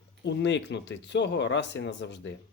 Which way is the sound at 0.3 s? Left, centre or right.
Left.